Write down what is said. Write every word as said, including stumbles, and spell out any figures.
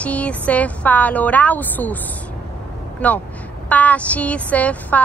Pachycephalosaurus. No, Pachycephalosaurus.